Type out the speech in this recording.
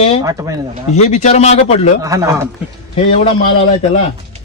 8 महिने झाला. हे बिचारा मागं पडलं. हा ना. हे एवढा माल आलाय त्याला.